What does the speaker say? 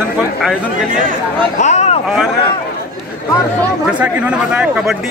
आयोजन के लिए। और जैसा कि इन्होंने बताया, कबड्डी।